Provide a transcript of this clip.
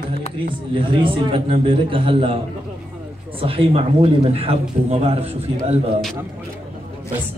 الهريسه اللي بدنا نباركها هلا صحيح معمولة من حب وما بعرف شو في بقلبها، بس.